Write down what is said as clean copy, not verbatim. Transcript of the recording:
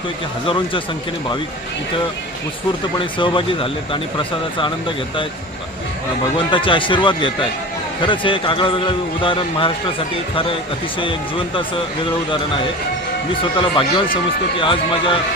की हजारोंच्या संख्येने भाविक इथं उत्स्फूर्तपणे सहभागी झालेत आणि प्रसादाचा आनंद घेत आहेत, भगवंताचे आशीर्वाद घेत आहेत. खरंच हे एक आगळं वेगळं उदाहरण महाराष्ट्रासाठी, खरं एक अतिशय एक जिवंत असं वेगळं उदाहरण आहे. मी स्वतःला भाग्यवान समजतो की आज माझ्या.